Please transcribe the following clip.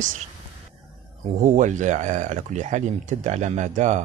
وهو على كل حال يمتد على مدى.